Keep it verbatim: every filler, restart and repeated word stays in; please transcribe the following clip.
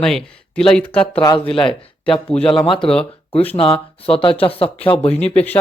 नाही, तिला इतका त्रास दिलाय. त्या पूजाला मात्र कृष्णा स्वतःच्या सख्ख्या बहिणीपेक्षा.